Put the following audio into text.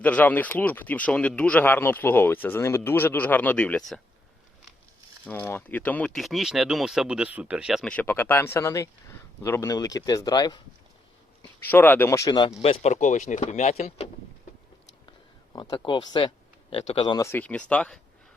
Державних служб тим, що вони дуже гарно обслуговуються, за ними дуже-дуже гарно дивляться. От. І тому технічно, я думаю, все буде супер. Зараз ми ще покатаємося на неї, зробимо невеликий тест-драйв. Що радив, машина без парковочних вмятин. Отако все, як то казав, на своїх містах.